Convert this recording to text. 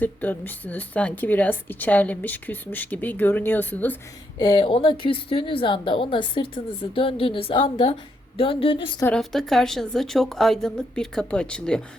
Sırt dönmüşsünüz, sanki biraz içerlemiş, küsmüş gibi görünüyorsunuz. Ona küstüğünüz anda, ona sırtınızı döndüğünüz anda döndüğünüz tarafta karşınıza çok aydınlık bir kapı açılıyor.